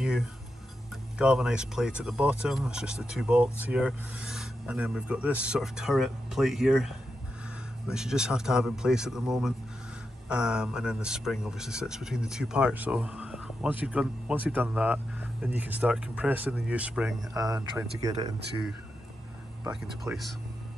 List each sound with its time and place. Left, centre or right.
1.1 s speech: centre